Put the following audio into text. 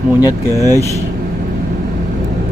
Monyet guys.